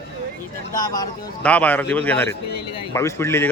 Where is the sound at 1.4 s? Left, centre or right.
Centre.